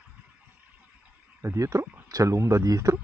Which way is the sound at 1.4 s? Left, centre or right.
Right.